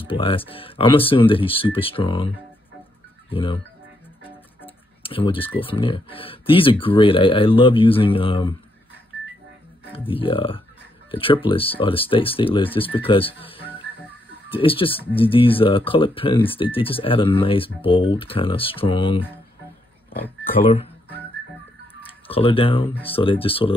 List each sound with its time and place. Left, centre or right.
0.0 s speech: centre
5.0 s speech: centre
9.9 s speech: centre
22.3 s speech: centre